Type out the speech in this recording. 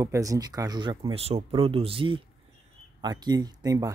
O pezinho de caju já começou a produzir. Aqui tem